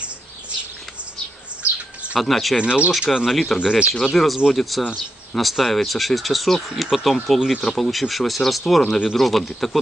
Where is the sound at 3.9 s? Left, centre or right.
Centre.